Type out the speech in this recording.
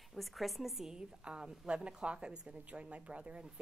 It was Christmas Eve, 11 o'clock. I was going to join my brother and